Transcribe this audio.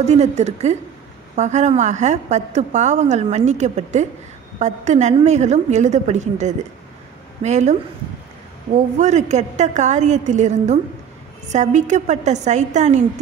ஓதினத்திற்கு பகரமாக 10 பாவங்கள் மன்னிக்கப்பட்டு 10 நன்மைகளும் எழுதப்படுகின்றது. மேலும் ஒவ்வொரு கெட்ட காரியத்திலிருந்தும் சபிக்கப்பட்ட சைத்தானின்.